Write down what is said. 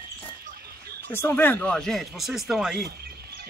Vocês estão vendo, ó, gente, vocês estão aí.